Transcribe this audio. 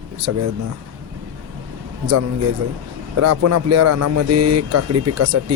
सगळ्यांना जाणून घ्यायचं आहे. तर आपण आपल्या रानामध्ये काकडी पिकासाठी.